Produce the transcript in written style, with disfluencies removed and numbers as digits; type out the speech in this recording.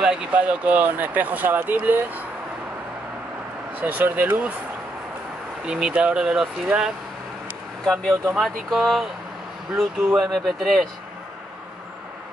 Va equipado con espejos abatibles, sensor de luz, limitador de velocidad, cambio automático, Bluetooth MP3.